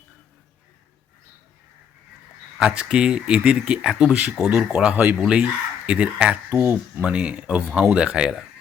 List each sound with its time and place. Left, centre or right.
2.6 s speech: centre
6.5 s speech: right
7.0 s speech: centre